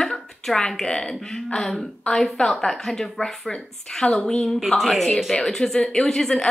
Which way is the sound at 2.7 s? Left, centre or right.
Centre.